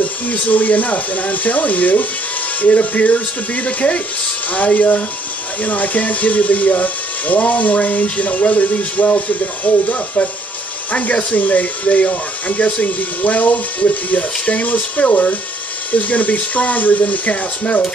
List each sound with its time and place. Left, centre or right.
0.0 s speech: left